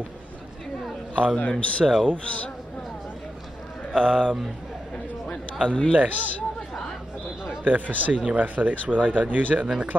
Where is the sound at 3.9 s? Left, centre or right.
Left.